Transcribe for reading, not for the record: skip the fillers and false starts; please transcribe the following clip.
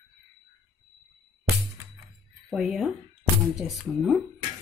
పొయ్యి ఆన్ చేసుకుందాం.